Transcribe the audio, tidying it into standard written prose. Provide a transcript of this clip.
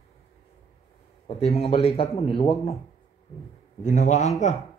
Pati mga balikat mo, niluwag, no? Ginawaan ka.